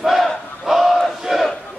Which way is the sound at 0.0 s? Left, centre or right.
Centre.